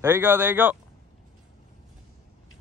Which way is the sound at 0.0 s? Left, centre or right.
Centre.